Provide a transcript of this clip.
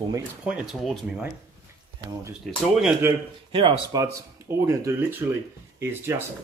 For me, it's pointed towards me, mate. And we'll just do. So what we're going to do, here are our spuds. All we're going to do literally is just